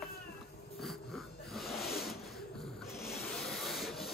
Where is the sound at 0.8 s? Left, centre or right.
Centre.